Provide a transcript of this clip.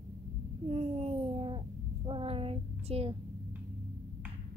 1, 2.